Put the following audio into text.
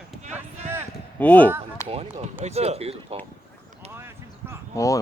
오. 아니, 동환이가 위치가 되게 좋다. 어.